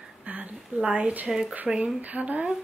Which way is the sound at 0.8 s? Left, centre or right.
Centre.